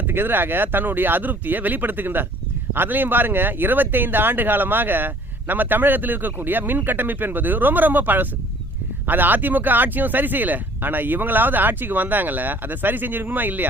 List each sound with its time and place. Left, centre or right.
0.1 s speech: right